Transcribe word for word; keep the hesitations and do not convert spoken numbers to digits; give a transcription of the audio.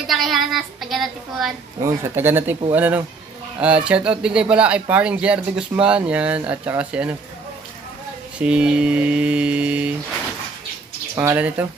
Kay Hana sa taga-Natipuan. Yun, sa taga Natipuan ano. Uh, shout out din kay pala kay paring Gerardo Guzman, yan, at saka si ano, si pangalan nito?